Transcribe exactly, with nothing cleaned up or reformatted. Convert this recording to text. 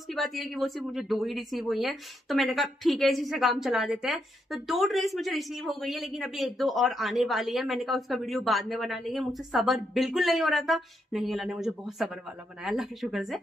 की बात यह है कि वो सिर्फ मुझे दो ही रिसीव हुई हैं, तो मैंने कहा ठीक है इसी से काम चला देते हैं। तो दो ड्रेस मुझे रिसीव हो गई है, लेकिन अभी एक दो और आने वाली है। मैंने कहा उसका वीडियो बाद में बना लेंगे, मुझसे सब्र बिल्कुल नहीं हो रहा था। नहीं, अल्लाह ने मुझे बहुत सब्र वाला बनाया, अल्लाह के शुक्र से।